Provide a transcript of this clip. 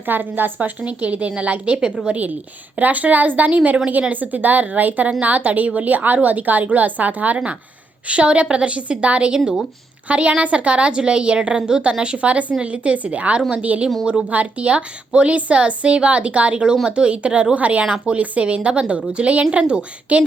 ಸರ್ಕಾರದಿಂದ ಸ್ಪಷ್ಟನೆ ಕೇಳಿದೆ ಎನ್ನಲಾಗಿದೆ. ಫೆಬ್ರವರಿಯಲ್ಲಿ ರಾಷ್ಟ್ರ ರಾಜಧಾನಿ ಮೆರವಣಿಗೆ ನಡೆಸುತ್ತಿದ್ದ ರೈತರನ್ನ ತಡೆಯುವಲ್ಲಿ ಆರು ಅಧಿಕಾರಿಗಳು ಅಸಾಧಾರಣ ಶೌರ್ಯ ಪ್ರದರ್ಶಿಸಿದ್ದಾರೆ ಎಂದು ಹರಿಯಾಣ ಸರ್ಕಾರ ಜುಲೈ 2ರಂದು ತನ್ನ ಶಿಫಾರಸಿನಲ್ಲಿ ತಿಳಿಸಿದೆ. ಆರು ಮಂದಿಯಲ್ಲಿ ಮೂವರು ಭಾರತೀಯ ಪೊಲೀಸ್ ಸೇವಾ ಅಧಿಕಾರಿಗಳು ಮತ್ತು ಇತರರು ಹರಿಯಾಣ ಪೊಲೀಸ್ ಸೇವೆಯಿಂದ ಬಂದವರು. ಜುಲೈ 8ರಂದು ಕೇಂದ್ರ.